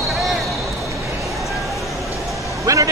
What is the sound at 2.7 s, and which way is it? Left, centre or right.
Vehicle, right.